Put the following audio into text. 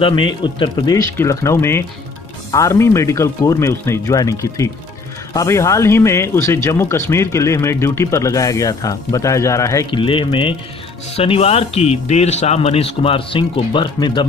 में उत्तर प्रदेश के लखनऊ में army medical corps में उसने ज्वाइनिंग की थी। अभी हाल ही में उसे जम्मू कश्मीर के लेह में ड्यूटी पर लगाया गया था। बताया जा रहा है कि लेह में शनिवार की देर शाम मनीष कुमार सिंह को बर्फ में दबने।